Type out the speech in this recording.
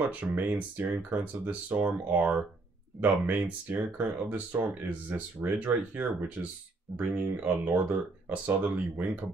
Much the main steering currents of this storm are, the main steering current of this storm is this ridge right here, which is bringing a southerly wind.